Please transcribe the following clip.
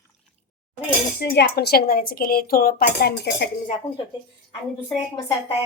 हे मिश्रण जे आपण शेंगदाण्याचं केले, थोडं 5-10 मिनिटासाठी मी झाकून ठेवते आणि दुसरा एक मसाला तयार.